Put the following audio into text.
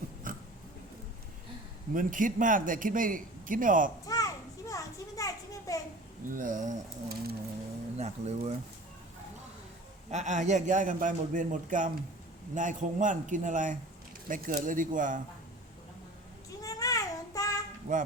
เหมือนคิดมากแต่คิดไม่ออก ใช่คิดไม่ออกคิดไม่ได้คิดไม่เป็น เหรอเออหนักเลยเว้ย แยกย้ายกันไปหมดเวรหมดกรรม นายคงมั่นกินอะไร ไปเกิดเลยดีกว่า กินง่ายๆหลวงตา ว่า